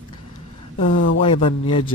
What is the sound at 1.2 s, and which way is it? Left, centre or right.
Speech, centre.